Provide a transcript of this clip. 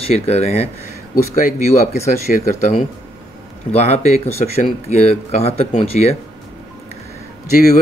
Share कर रहे हैं, उसका एक व्यू आपके साथ शेयर करता हूँ। वहाँ पे कंस्ट्रक्शन कहाँ तक पहुँची है। जी।